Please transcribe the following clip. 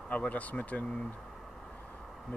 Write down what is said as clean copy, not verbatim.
Aber das mit den